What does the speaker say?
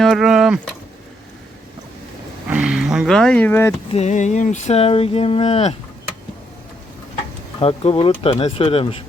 Kaybettiğim sevgimi. Hakkı Bulut da ne söylemiş?